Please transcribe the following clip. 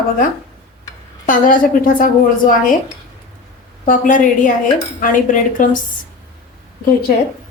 बघा, तांदळाच्या पिठाचा घोळ जो आहे तो आपला रेडी आहे आणि ब्रेड क्रम्स घ्यायचे आहेत.